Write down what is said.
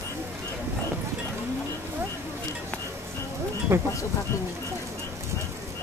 場所確認。